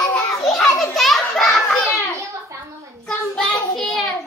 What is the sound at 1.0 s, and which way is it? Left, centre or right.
Children playing, centre.